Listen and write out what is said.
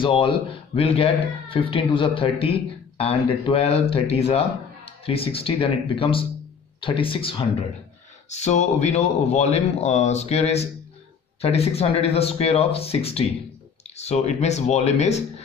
All we'll get 15 to the 30 and 12 30 is a 360, then it becomes 3600. So we know volume square is 3600 is the square of 60. So it means volume is